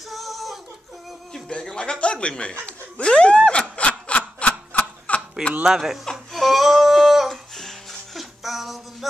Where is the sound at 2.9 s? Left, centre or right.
Centre.